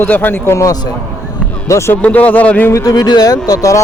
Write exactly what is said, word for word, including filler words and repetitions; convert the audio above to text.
পানি কোনো আছে। দর্শক বন্ধুরা, যারা নিয়মিত ভিডিও দেন তো তারা।